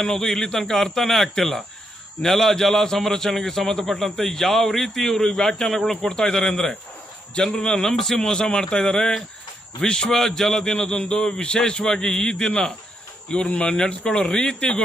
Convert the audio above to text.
ಅನ್ನೋದು ಇಲ್ಲಿ ತನಕ ಅರ್ಥನೇ ಆಗ್ತಿಲ್ಲ. ನೆಲ ಜಲ ಸಂರಕ್ಷಣೆಗೆ ಸಂಬಂಧಪಟ್ಟಂತೆ ಯಾವ ರೀತಿ ಇವರು ವ್ಯಾಖ್ಯಾನಗಳನ್ನು ಕೊಡ್ತಾ ಇದ್ದಾರೆ ಅಂದರೆ ಜನರನ್ನ ನಂಬಿಸಿ ಮೋಸ ಮಾಡ್ತಾ ಇದ್ದಾರೆ. ವಿಶ್ವ ಜಲ ದಿನದಂದು ವಿಶೇಷವಾಗಿ ಈ ದಿನ ಇವ್ರು ನಡೆಸ್ಕೊಳ್ಳೋ ರೀತಿ.